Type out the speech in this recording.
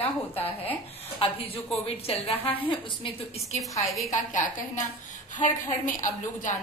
होता है। अभी जो कोविड चल रहा है उसमें तो इसके फायदे का क्या कहना, हर घर में अब लोग जान।